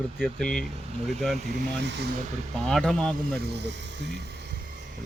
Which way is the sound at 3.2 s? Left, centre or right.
Right.